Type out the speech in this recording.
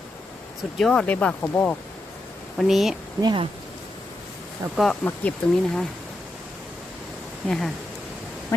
สุดยอดเลยบ่าขอบอก วันนี้เนี่ยค่ะ เราก็มาเก็บตรงนี้นะคะ เนี่ยค่ะ